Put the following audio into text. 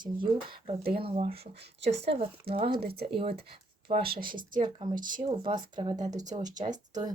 Сім'ю, родину вашу, що все у вас налагодиться, і от ваша шестірка мечів вас приведе до цього щастя, до.